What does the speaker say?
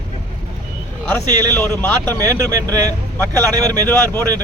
அரசியலில் ஒரு மாற்றம் வேண்டும் என்று மக்கள் அனைவரும் எதிர்பார்ப்போடு.